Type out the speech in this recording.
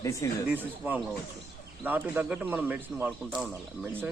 Disease form కావచ్చు. దానికి తగ్గట్టు మనం మెడిసిన్ వాడుకుంటూ ఉండాలి. మెడిసిన్.